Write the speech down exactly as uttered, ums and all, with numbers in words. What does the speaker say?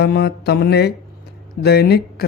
તમને દૈનિક.